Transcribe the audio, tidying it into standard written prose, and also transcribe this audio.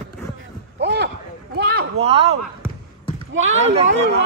Wow! Wow! Wow!